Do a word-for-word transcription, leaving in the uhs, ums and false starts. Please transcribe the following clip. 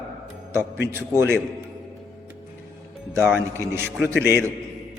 తప్పించుకోలేము. దానికి నిష్కృతి లేదు.